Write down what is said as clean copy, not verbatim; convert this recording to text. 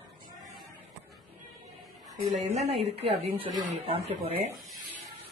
இதுல என்னென்ன இருக்கு அப்படின்னு சொல்லி உங்களுக்கு காமிக்க போறேன்.